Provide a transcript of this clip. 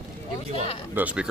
Give you what? The speaker.